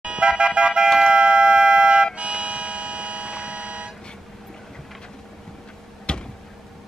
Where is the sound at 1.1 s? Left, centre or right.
Right.